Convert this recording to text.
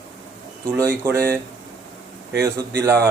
তুলোই করে এই ওষুধটি লাগান।